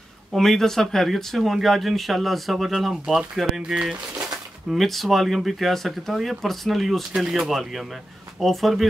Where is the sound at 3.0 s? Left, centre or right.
Centre.